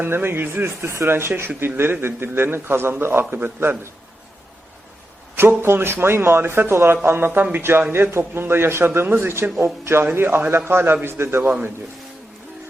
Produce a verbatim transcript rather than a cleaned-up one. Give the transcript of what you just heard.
Cehenneme yüzü üstü süren şey şu dilleridir. Dillerinin kazandığı akıbetlerdir. Çok konuşmayı marifet olarak anlatan bir cahiliye toplumda yaşadığımız için o cahili ahlak hala bizde devam ediyor.